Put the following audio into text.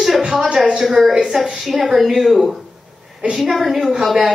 Should apologize to her, except she never knew. And she never knew how bad.